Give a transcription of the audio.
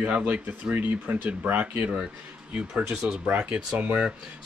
You have like the 3D printed bracket, or you purchase those brackets somewhere.